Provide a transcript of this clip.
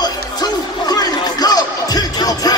2, 3, go! Kick your.